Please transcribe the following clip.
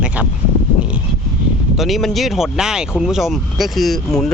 นะครับนี่ ตัวนี้มันยืดหดได้คุณผู้ชมก็คือหมุน